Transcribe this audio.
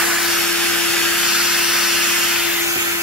(no speech)